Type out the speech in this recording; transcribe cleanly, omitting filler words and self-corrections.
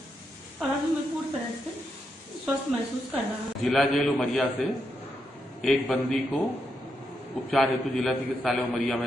और अभी मैं पूरी तरह से स्वस्थ महसूस कर रहा हूँ। जिला जेल उमरिया से एक बंदी को उपचार हेतु जिला चिकित्सालय उमरिया में।